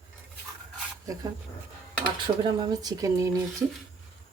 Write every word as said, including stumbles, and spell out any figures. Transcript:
দেখুন, আটশো গ্রাম আমি চিকেন নিয়ে নিয়েছি।